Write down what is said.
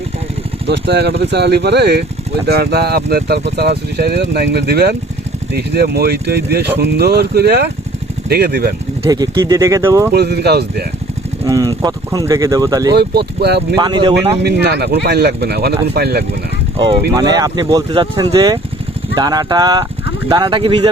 10টা 11টাতে চালালি পারে ওই দানাটা আপনার তারপর চালাচুরি সাইডে নাইমে দিবেন, দিয়ে মই টই দিয়ে সুন্দর করে ঢেকে দিবেন। ঢেকে কি দিয়ে ঢেকে দেবো? পলিথিন কাগজ দিয়ে। কতক্ষণ ঢেকে দেবো তাহলে? ওই পানি দেবো না? না না, কোনো পানি লাগবে না ওখানে, কোনো পানি লাগবে না। ও, মানে আপনি বলতে চাচ্ছেন যে দানাটা কি ভিজে?